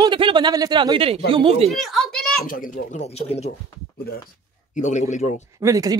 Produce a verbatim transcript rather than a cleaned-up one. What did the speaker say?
Moved the pillow, but never lifted it up. No, you didn't. You moved it. Can we open it? I'm trying to get in the drawer. Look at Romy. He's trying to get in the drawer. Look, guys. He love when they open their drawers. Really? Because he.